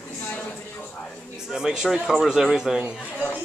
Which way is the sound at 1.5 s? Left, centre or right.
Centre.